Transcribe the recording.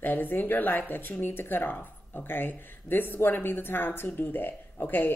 that is in your life that you need to cut off, okay? This is going to be the time to do that, okay?